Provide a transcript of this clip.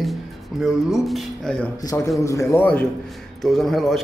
O meu look, aí ó, vocês falam que eu não uso relógio? Tô usando um relógio.